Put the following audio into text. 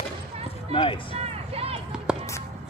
Nice.